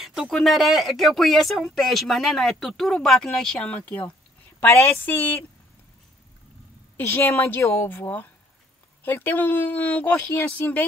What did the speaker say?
Tucunaré, que eu conheço, é um peixe, mas não é não, é tuturubá que nós chamamos aqui, ó. Parece gema de ovo, ó. Ele tem um gostinho assim bem